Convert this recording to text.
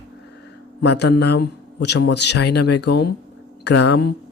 মাতার নাম মোসাম্মদ শাহিনা বেগম, গ্রাম।